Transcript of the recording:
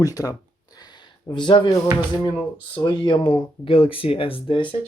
Ultra. Взяв я його на заміну своєму Galaxy S10.